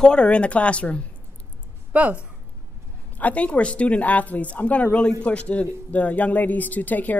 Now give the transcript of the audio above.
Court or in the classroom? Both. I think we're student athletes. I'm going to really push the young ladies to take care